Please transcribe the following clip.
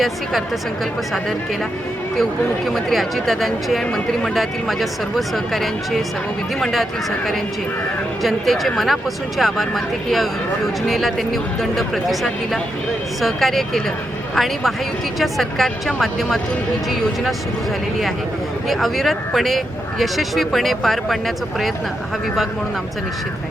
ऐतिहासिक अर्थसंकल्प सादर केला. ते उपमुख्यमंत्री अजितदादांचे आणि मंत्रिमंडळातील माझ्या सर्व सहकाऱ्यांचे, सर्व विधिमंडळातील सहकाऱ्यांचे, जनतेचे मनापासूनचे आभार मानते की या योजनेला त्यांनी उद्दंड प्रतिसाद दिला, सहकार्य केलं आणि महायुतीच्या सरकारच्या माध्यमातून ही जी योजना सुरू झालेली आहे ही अविरतपणे, यशस्वीपणे पार पाडण्याचा प्रयत्न हा विभाग म्हणून आमचा निश्चित राहील.